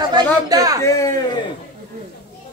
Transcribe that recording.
Ça va péter.